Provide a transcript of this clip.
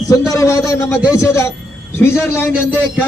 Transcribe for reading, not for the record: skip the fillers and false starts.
ಸುಂದರವಾದ ನಮ್ಮ ದೇಶದ ಸ್ವಿಟ್ಜರ್ಲ್ಯಾಂಡ್ ಎಂದೇ.